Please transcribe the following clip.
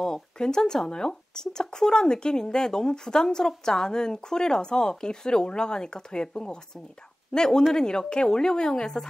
괜찮지 않아요? 진짜 쿨한 느낌인데 너무 부담스럽지 않은 쿨이라서 입술에 올라가니까 더 예쁜 것 같습니다. 네, 오늘은 이렇게 올리브영에서